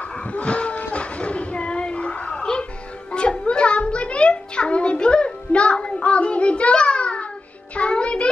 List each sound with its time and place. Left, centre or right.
0.3 s a sound: left
3.1 s music: left
7.9 s child singing: left